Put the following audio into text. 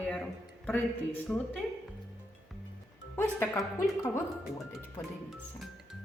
Притиснути. Ось така кулька виходить, подивіться.